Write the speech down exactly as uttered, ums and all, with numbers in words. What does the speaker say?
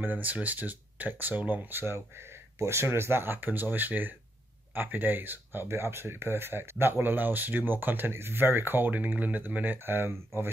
And then the solicitors take so long. So, but as soon as that happens, obviously, happy days. That'll be absolutely perfect. That will allow us to do more content. It's very cold in England at the minute. Um, obviously.